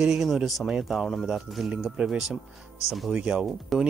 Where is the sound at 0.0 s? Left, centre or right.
Centre.